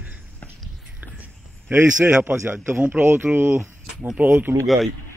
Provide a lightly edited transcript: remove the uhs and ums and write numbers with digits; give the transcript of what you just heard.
É isso aí, rapaziada. Então vamos para outro lugar aí.